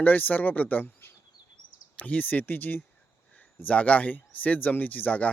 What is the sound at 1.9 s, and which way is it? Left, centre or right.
Speech, left.